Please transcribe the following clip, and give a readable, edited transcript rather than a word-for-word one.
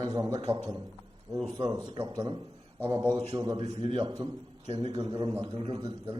Aynı zamanda kaptanım. Uluslararası kaptanım. Ama balıkçılığı da bir fiil yaptım. Kendi gırgırımla, gırgır dediklerim.